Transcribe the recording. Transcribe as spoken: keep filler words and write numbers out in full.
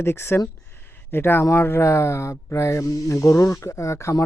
দেখছেন, এটা আমার প্রায় গরুর খামার।